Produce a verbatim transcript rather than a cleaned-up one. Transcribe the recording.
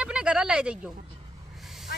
अपने घर ले जाइयो।